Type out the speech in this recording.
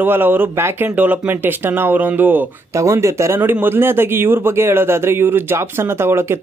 ಅವರು back end development test ಅನ್ನ ಅವರೊಂದು ತಗೊಂಡಿರ್ತಾರೆ. ನೋಡಿ, ಮೊದಲನೇದಾಗಿ ಇವ್ರ ಬಗ್ಗೆ ಹೇಳೋದಾದ್ರೆ ಇವರು ಜಾಬ್ಸ್ ಅನ್ನ ತಗೊಳಕ್ಕೆ.